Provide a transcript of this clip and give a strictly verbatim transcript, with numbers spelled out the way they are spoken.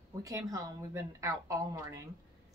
We came home. We've been out all morning.